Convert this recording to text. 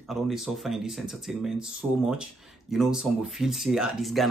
A dɔn de sɔfa in dis entertainment so much. Yu no, sɔm go fil se, dis gay